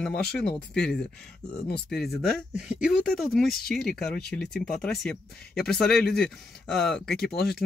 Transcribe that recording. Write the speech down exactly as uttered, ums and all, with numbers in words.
На машину вот впереди, ну, спереди, да? И вот это вот мы с Черри, короче, летим по трассе. Я, я представляю, люди, а, какие положительные.